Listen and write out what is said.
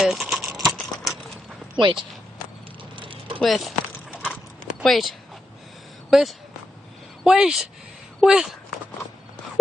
Wait. With. Wait. With. Wait. With.